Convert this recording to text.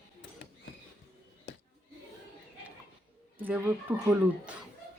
দেবো একটু হলুদ।